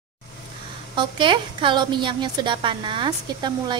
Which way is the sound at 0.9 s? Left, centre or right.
Centre.